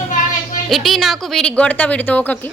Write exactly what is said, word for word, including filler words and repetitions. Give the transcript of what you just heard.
ఇటీ నాకు వీడికి కొడతా, వీడి తోకకి.